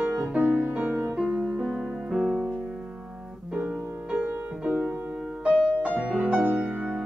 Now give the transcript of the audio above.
(no speech)